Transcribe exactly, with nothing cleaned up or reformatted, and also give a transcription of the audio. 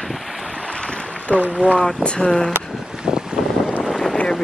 The water and everything.